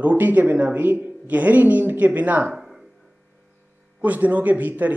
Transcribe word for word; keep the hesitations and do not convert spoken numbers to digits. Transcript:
रोटी के बिना भी, गहरी नींद के बिना कुछ दिनों के भीतर।